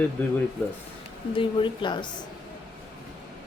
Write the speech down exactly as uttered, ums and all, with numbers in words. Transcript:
দুই ভরি প্লাস। দুই ভরি প্লাস।